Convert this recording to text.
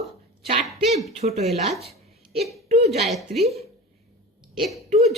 4টে ছোটো এলাচ, একটু জায়ত্রী, একটু।